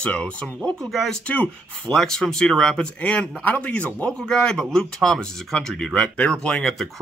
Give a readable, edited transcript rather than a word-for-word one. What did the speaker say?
So some local guys too. Flex from Cedar Rapids, and I don't think he's a local guy, but Luke Thomas is a country dude, right? They were playing at the